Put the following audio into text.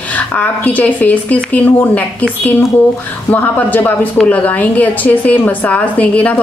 आपकी चाहे फेस की स्किन हो, नेक की स्किन हो, वहां पर जब आप इसको लगाएंगे, अच्छे से मसाज देंगे ना, तो।